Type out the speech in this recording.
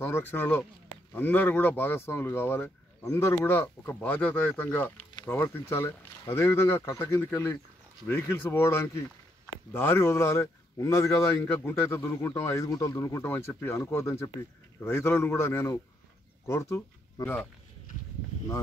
సంరక్షణలో అందరూ కూడా భాగస్వాములు కావాలి, అందరూ కూడా ఒక బాధ్యతాయుతంగా ప్రవర్తించాలి. అదేవిధంగా కట్ట కిందకెళ్ళి వెహికల్స్ పోవడానికి దారి వదలాలి. ఉన్నది కదా ఇంకా గుంట అయితే దున్నుకుంటాం, 5 గుంటలు దున్నుకుంటాం అని చెప్పి అనుకోవద్దని చెప్పి రైతులను కూడా నేను కోరుతూ నా.